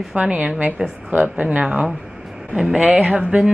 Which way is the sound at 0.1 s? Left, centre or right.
Right.